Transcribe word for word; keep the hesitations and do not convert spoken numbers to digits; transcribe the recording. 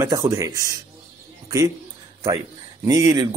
ما تاخدهاش. Okay، طيب نيجي للجزء.